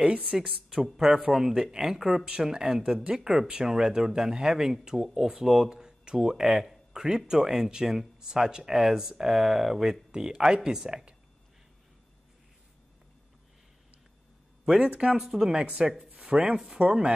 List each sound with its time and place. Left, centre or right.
0.0 s speech: right
0.4 s speech: centre
10.1 s speech: centre
14.6 s a sound: centre
14.9 s speech: right
15.6 s speech: right